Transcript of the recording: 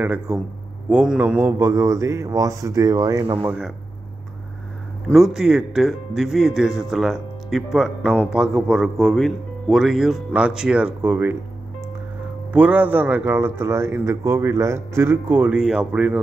நடக்கும். ஓம் நமோ பகவதே வாசுதேவாய நமக. 108 திவ்ய தேசத்தில் இப்போ நம்ம பார்க்க போகிற கோவில் உறையூர் நாச்சியார் கோவில். புராதன காலத்தில் இந்த கோவிலை திருக்கோழி அப்படின்னு.